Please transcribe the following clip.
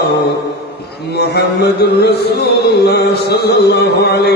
মুহাম্মাদুর রাসূলুল্লাহ সাল্লাল্লাহু আলাইহি।